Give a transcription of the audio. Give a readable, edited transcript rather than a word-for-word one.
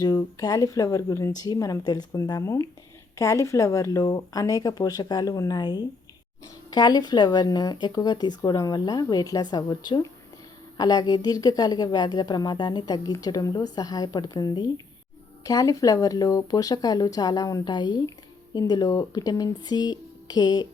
Cauliflower గురించి మనం తెలుసుకుందాము. కాలీఫ్లవర్లో అనేక పోషకాలు ఉన్నాయి. కాలీఫ్లవర్ను ఎక్కువగా తీసుకోవడం వల్ల వెయిట్ లాస్ అవ్వచ్చు. అలాగే దీర్ఘకాలిక వ్యాధుల ప్రమాదాన్ని తగ్గించడంలో సహాయపడుతుంది. కాలీఫ్లవర్లో పోషకాలు చాలా ఉంటాయి. ఇందులో vitamin C, K.